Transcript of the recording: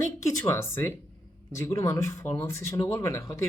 অনেক কিছু আছে যেগুলো মানুষ ফর্মাল সেশনে বলবে না, হয়তো।